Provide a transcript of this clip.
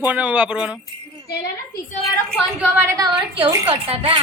Phone વાપરવાનો. પેલાના સીટો વાળો ફોન જોવા માટે તો અમારે કેવું કરતા હતા.